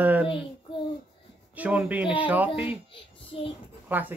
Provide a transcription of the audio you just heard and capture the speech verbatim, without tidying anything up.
Um, Sean being a Sharpie, classic.